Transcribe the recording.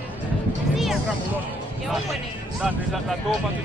Programul lor. Da, deci la 2:40.